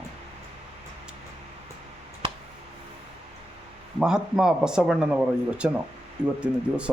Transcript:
ಮಹಾತ್ಮ ಬಸವಣ್ಣನವರ ಈ ವಚನ ಇವತ್ತಿನ ದಿವಸ.